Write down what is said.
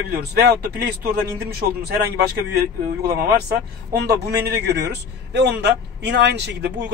Veyahut da Play Store'dan indirmiş olduğumuz herhangi başka bir uygulama varsa onu da bu menüde görüyoruz. Ve onu da yine aynı şekilde bu